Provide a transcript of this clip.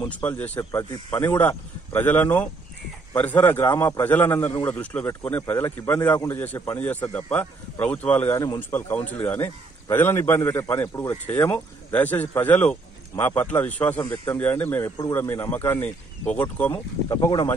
Municipal చేసే ప్రతి పని కూడా ప్రజలను, పరిసర గ్రామ ప్రజలందరినీ కూడా దృష్టిలో పెట్టుకుని ప్రజలకు ఇబ్బంది కాకుండా చేసే పని చేస్తారు తప్ప ప్రభుత్వాలు కానీ మున్సిపల్ కౌన్సిల్ కానీ ప్రజలను ఇబ్బంది పెట్టే పని ఎప్పుడు కూడా చేయము. దయచేసి ప్రజలు మా పట్ల విశ్వాసం వ్యక్తం చేయండి. మేము ఎప్పుడు కూడా మీ నమ్మకాన్ని పోగొట్టుకోము. తప్పకుండా.